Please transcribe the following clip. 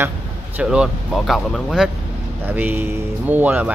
Sự luôn, bỏ cọc là mình không có thích. Tại vì mua là.